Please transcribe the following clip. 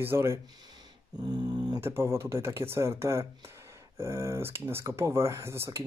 Telewizory typowo tutaj takie CRT kineskopowe z wysokim